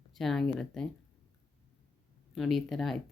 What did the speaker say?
ಚೆನ್ನಾಗಿರುತ್ತೆ. ನೋಡಿ, ಈ ಥರ ಆಯಿತು.